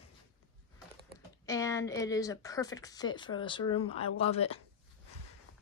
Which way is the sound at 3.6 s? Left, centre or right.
Left.